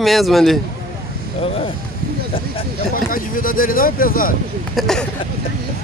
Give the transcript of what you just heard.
Mesmo ali. Não quer pagar a dívida dele não, empresário?